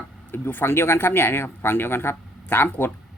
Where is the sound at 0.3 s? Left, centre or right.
Left.